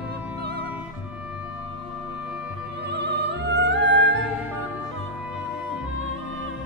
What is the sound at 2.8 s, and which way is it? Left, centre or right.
Opera, right.